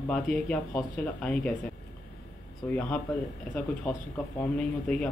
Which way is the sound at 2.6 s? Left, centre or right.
Centre.